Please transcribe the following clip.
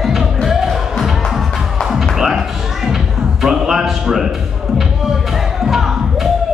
Relax. Front lat spread.